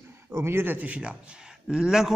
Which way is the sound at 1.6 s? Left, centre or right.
Centre.